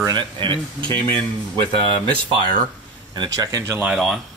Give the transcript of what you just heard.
In it, and it came in with a misfire and a check engine light on.